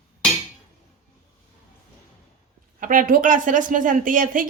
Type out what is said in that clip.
આપણા ઢોકળા સરસ મજાના તૈયાર થઈ.